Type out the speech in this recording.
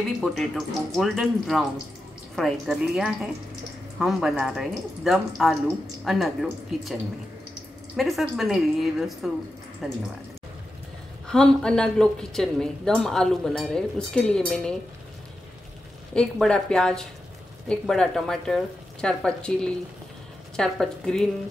Baby potato को golden brown fry कर लिया है। हम बना रहे हैं दम आलू अनाग्लो किचन में। मेरे साथ बने रहिए दोस्तों, धन्यवाद। हम अनाग्लो किचन में दम आलू बना रहे हैं। उसके लिए मैंने एक बड़ा प्याज, एक बड़ा टमाटर, 4-5 चिली, 4-5 ग्रीन।